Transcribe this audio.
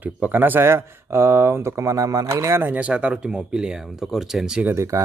Di box, karena saya untuk kemana-mana ini kan hanya saya taruh di mobil ya, untuk urgensi ketika